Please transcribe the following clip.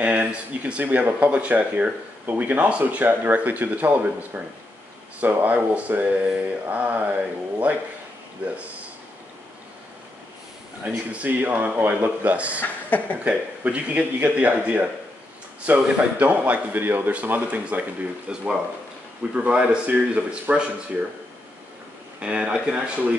And you can see we have a public chat here, but we can also chat directly to the television screen. So I will say, I like this. And you can see on, oh, I look thus. Okay, but you get the idea. So if I don't like the video, there's some other things I can do as well. We provide a series of expressions here, and I can actually